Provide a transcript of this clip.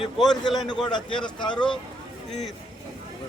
కోరికలన్నీ కూడా తీరుస్తారు. ఈ.